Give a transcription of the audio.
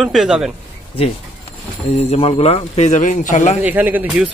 পেয়ে যাবেন। জি, এই যে মালগুলা পেয়ে যাবে ইনশাআল্লাহ। এখানে কিন্তু হিউজ।